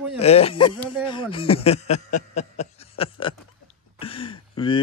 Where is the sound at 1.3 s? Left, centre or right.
Centre.